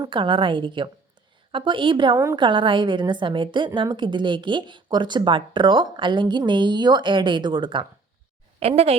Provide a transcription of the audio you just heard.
കളറായിരിക്കും. അപ്പോൾ ഈ ബ്രൗൺ കളറായി വരുന്ന സമയത്ത് നമുക്കിതിലേക്ക് കുറച്ച് ബട്ടറോ അല്ലെങ്കിൽ നെയ്യോ ആഡ് ചെയ്ത് കൊടുക്കാം. എന്റെ കയ്യിൽ